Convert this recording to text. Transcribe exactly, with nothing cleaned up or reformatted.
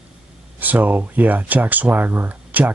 So yeah, Jack Swagger, Jack.